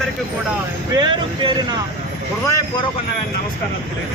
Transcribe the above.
కూడా పేరు పేరున హృదయపూర్వకమైన నమస్కారాలు తెలియజేస్తున్నాను.